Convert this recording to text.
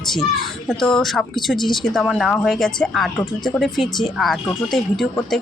তো সব কিছু জিনিস কিন্তু আমার নেওয়া হয়ে গেছে। আর টোটোতে করে ফিরছি, আর টোটোতে ভিডিও করতে।